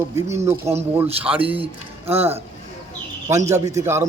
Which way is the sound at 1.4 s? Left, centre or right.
Right.